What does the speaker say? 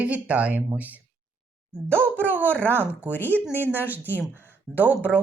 Вітаємось. Доброго ранку, рідний наш дім, доброго.